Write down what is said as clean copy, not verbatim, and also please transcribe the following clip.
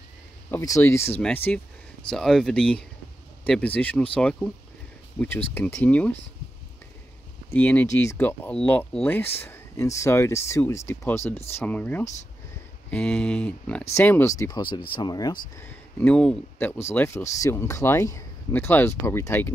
Obviously this is massive, so over the depositional cycle, which was continuous, the energy's got a lot less, and so the silt was deposited somewhere else, and no, sand was deposited somewhere else, and all that was left was silt and clay, and the clay was probably taken.